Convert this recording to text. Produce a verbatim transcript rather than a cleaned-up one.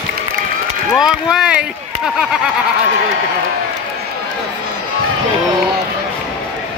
Wrong way! There we go. Oh.